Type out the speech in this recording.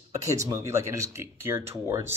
A kid's movie, like it is geared towards